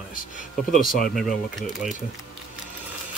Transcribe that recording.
Nice. So I'll put that aside, maybe I'll look at it later.